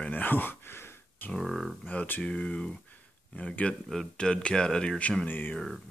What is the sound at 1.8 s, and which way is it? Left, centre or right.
A man's voice, left.